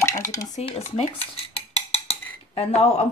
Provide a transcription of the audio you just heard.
As you can see, it's mixed. And now I'm